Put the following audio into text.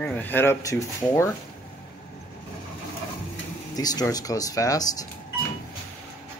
We're going to head up to 4. These doors close fast.